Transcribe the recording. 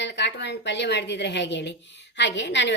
ಕಾಟುಮಾವಿನ ಪಲ್ಯ ಮಾಡದಿದ್ರೆ ಹೇಗೆ ಹೇಳಿ? ಹಾಗೆ ನಾನು.